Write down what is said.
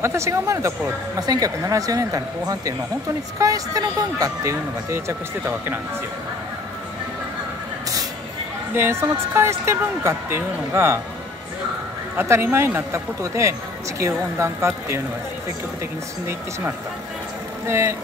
私が生まれた頃、1970年代の後半っていうのは本当に使い捨ての文化っていうのが定着してたわけなんですよ。で、その使い捨て文化っていうのが当たり前になったことで、地球温暖化っていうのが積極的に進んでいってしまった。で、